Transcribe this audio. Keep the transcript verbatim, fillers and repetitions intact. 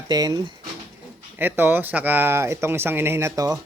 Natin. Ito, saka itong isang inahin na to.